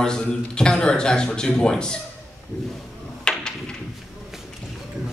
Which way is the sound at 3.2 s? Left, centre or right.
Centre.